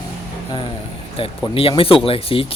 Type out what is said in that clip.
แต่ผลนี้ยังไม่สุกเลยสี